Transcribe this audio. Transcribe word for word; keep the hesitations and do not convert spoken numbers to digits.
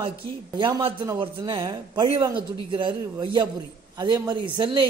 ஆக்கி ஏமாத்தின ஒருத்தனை பழி வாங்க துடிக்கிறாரு வையாபுரி. அதே மாதிரி சென்னை.